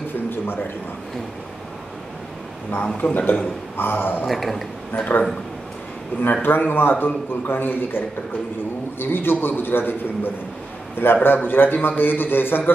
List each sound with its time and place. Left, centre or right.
3.0 s a man's voice: left
3.7 s a man's voice: left
4.3 s a man's voice: centre
4.9 s a man's voice: left
6.4 s a man's voice: left
9.0 s a man's voice: left